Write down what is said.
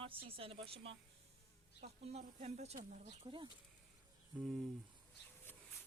Açsın seni başıma. Bak bunlar o pembe canlar, bak görüyor musun?